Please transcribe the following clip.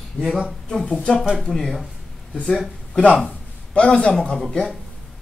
이해가? 좀 복잡할 뿐이에요. 됐어요? 그 다음 빨간색 한번 가볼게.